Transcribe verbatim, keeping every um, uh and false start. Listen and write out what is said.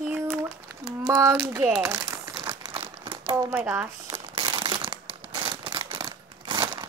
Humongous. Oh my gosh.